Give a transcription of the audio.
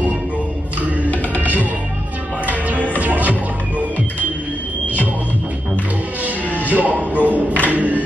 Y'all know me.